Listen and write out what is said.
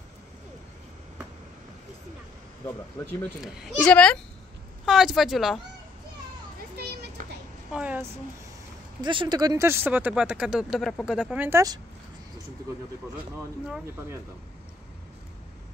Dobra, lecimy czy nie? Idziemy? Chodź, Władziulo. Zostajemy tutaj. O Jezu. W zeszłym tygodniu też w sobotę była taka dobra pogoda, pamiętasz? W zeszłym tygodniu o tej porze? No, nie, No. nie pamiętam.